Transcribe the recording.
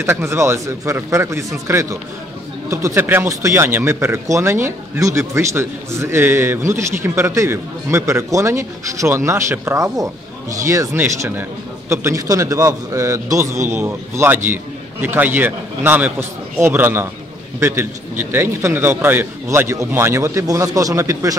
Так називалось в перекладі санскриту. Тобто це прямо стояння. Ми переконані, люди вийшли з внутрішніх імперативів. Ми переконані, що наше право є знищене. Тобто ніхто не давав дозволу владі, яка є нами обрана, бити дітей, ніхто не давав право владі обманювати, бо вона сказала, що вона підпише.